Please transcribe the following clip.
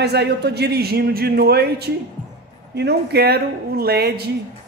Mas aí eu tô dirigindo de noite e não quero o LED.